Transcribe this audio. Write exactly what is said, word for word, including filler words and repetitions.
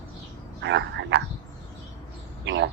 อ่านะ เนี่ย